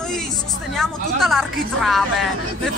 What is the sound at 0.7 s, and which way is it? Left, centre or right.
A woman's voice, centre.